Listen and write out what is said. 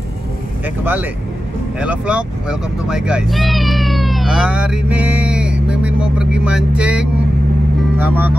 Kebalik. Hello vlog, welcome to my guys. Hari ini Mimin mau pergi mancing sama.